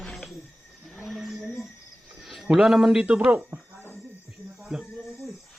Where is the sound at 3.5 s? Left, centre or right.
Right.